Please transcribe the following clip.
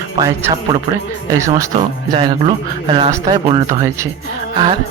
পায়ের ছাপ পড়ে পড়ে এই সমস্ত জায়গাগুলো রাস্তায় পরিণত হয়েছে। আর।